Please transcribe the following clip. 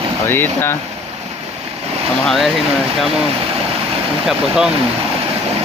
Ahorita vamos a ver si nos echamos un chapuzón.